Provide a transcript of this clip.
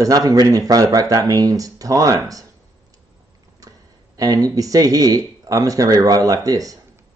There's nothing written in front of the bracket, that means times. And we see here, I'm just going to rewrite it like this.